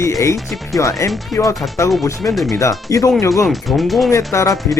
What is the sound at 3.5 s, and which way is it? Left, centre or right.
Speech, centre.